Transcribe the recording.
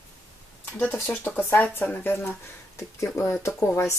Вот это все, что касается, наверное, такого.